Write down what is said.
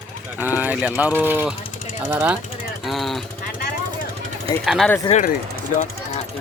ಇಲ್ಲಿ ಎಲ್ಲರೂ ಅದಾರ. ಅಣ್ಣಾರ ಹೆಸ್ರು ಹೇಳ್ರಿ ಇಲ್ಲಿ.